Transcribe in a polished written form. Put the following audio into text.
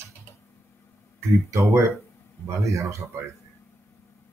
CryptoWeb, ¿vale? Ya nos aparece.